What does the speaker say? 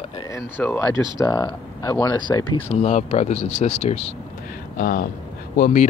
And so I just I want to say peace and love, brothers and sisters. We'll meet.